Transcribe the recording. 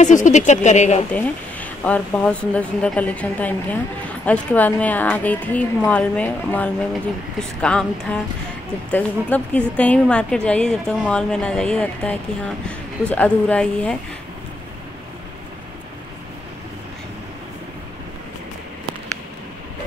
से उसको दिक्कत करेगा। होते हैं और बहुत सुंदर सुंदर कलेक्शन था इनके यहाँ। और इसके बाद मैं आ गई थी मॉल में। मॉल में मुझे कुछ काम था। जब तक मतलब कि कहीं भी मार्केट जाइए, जब तक मॉल में ना जाइए लगता है कि हाँ कुछ अधूरा ही है।